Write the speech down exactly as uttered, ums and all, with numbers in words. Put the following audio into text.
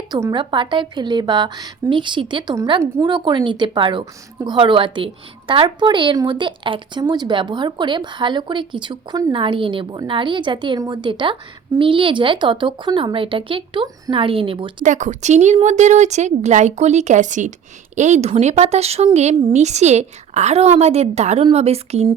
তোমরা পাটায় ফেলে বা মিক্সিতে তোমরা গুঁড়ো করে নিতে পারো ঘরোয়াতে। তারপরে এর মধ্যে এক চামচ ব্যবহার করে ভালো করে কিছুক্ষণ নাড়িয়ে নেব। নাড়িয়ে যাতে এর মধ্যে এটা মিলিয়ে যায় ততক্ষণ আমরা এটাকে একটু নাড়িয়ে নেব। দেখো, চিনির মধ্যে রয়েছে গ্লাইকোলিক অ্যাসিড। এই ধনে পাতার সঙ্গে মিশিয়ে আরও আমাদের দারুণভাবে স্কিন।